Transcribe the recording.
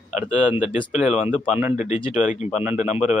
அடுத்தது அந்த டிஸ்பிளேல வந்து 12 டிஜிட் வரைக்கும் 12 நம்பர்.